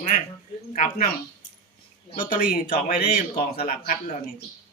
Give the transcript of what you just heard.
มากลับนำ ลอตเตอรี่นี่จองไว้ได้กองสลากพัดแล้วนี่